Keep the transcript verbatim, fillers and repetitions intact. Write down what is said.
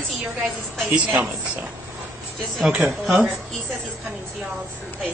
To your guys' place next. He's coming, so. Just so you're Okay, huh? aware. He says he's coming to y'all's place.